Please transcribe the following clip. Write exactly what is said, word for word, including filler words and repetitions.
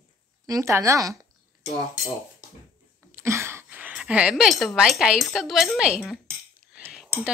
Não tá, não? Ó, ó. É besta, vai cair e fica doendo mesmo. Então,